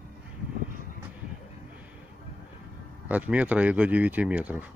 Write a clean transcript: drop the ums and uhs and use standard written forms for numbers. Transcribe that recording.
От метра и до 9 метров.